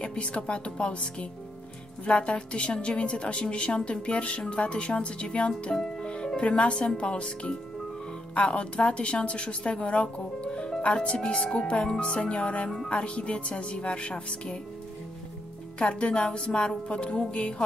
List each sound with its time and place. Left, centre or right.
0.0 s a woman's voice: left
5.7 s speech: centre
6.0 s music: left
7.0 s a woman's voice: left
15.8 s a woman's voice: left